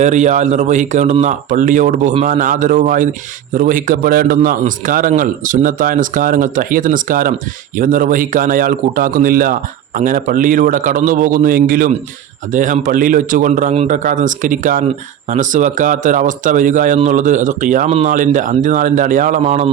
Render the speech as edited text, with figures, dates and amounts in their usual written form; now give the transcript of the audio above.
കയറിയാൽ നിർവഹിക്കേണ്ടുന്ന പള്ളിയോട് ബഹുമാന ആദരവുമായി നിർവഹിക്കപ്പെടേണ്ടുന്ന നിസ്കാരങ്ങൾ, സുന്നത്തായ നിസ്കാരങ്ങൾ, തഹിയ്യത്ത് നിസ്കാരം, ഇവ നിർവഹിക്കാൻ അയാൾ കൂട്ടാക്കുന്നില്ല. അങ്ങനെ പള്ളിയിലൂടെ കടന്നു പോകുന്നു എങ്കിലും അദ്ദേഹം പള്ളിയിൽ വെച്ചുകൊണ്ട് രണ്ടറക്കാത്ത് നിസ്കരിക്കാൻ മനസ്സ് വെക്കാത്തൊരവസ്ഥ വരിക എന്നുള്ളത് അത് ഖിയാമത്ത് നാളിന്റെ അന്ത്യനാളിന്റെ അടയാളമാണെന്ന്.